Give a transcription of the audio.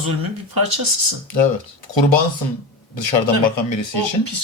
Zulmün bir parçasısın. Evet. Kurbansın dışarıdan bakan birisi için.